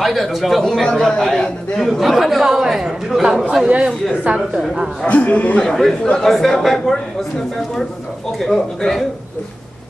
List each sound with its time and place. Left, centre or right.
0.0 s a man's voice: centre
3.6 s speech: right
5.0 s a man's voice: left
5.6 s a man's voice: centre
8.4 s speech: centre